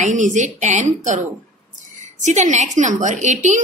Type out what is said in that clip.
is a 10 crore. See the next number, 18.